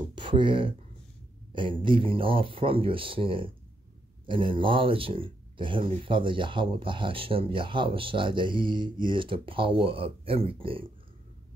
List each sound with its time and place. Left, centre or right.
0.1 s speech: right